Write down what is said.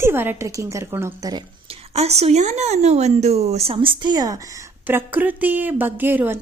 ವಾರ ಟ್ರೆಕ್ಕಿಂಗ್ ಕರ್ಕೊಂಡು ಹೋಗ್ತಾರೆ. ಆ ಸುಯಾನ ಅನ್ನೋ ಒಂದು ಸಂಸ್ಥೆಯ ಪ್ರಕೃತಿ ಬಗ್ಗೆ ಇರುವಂಥ.